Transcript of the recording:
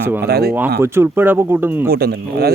അതായത് ആ കൊച്ചു ഉൾപ്പെടെ അപ്പോൾ കൂട്ടുന്നുണ്ട്. അതായത്.